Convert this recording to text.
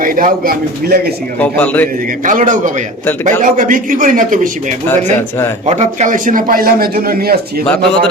ভাই ডাউকা আমি ভুলে গেছি। কপাল রে। কালো ডাউকা ভাইয়া। তাহলে ভাই ডাউকা বিক্রি করি না তো বেশি ভাইয়া, বুঝলেন না? আচ্ছা, হ্যাঁ। হঠাৎ কালেকশনে পাইলাম, এজন্য নিয়ে আসছি। মাত্র কত?